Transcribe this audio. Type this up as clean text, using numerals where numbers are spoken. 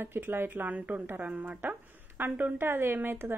ఇట్లా ఇట్లా అంటుంటారు అనమాట. అంటుంటే అది ఏమవుతుంది.